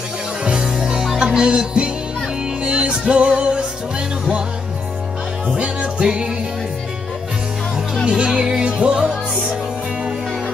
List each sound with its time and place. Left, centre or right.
0.7 s music: centre
5.5 s music: right
8.0 s speech: right
8.4 s music: right